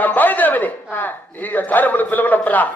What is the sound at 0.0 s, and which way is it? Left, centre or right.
A man's voice, left.